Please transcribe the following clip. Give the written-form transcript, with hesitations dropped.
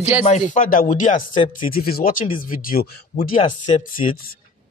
If my father, would he accept it? If he's watching this video, would he accept it?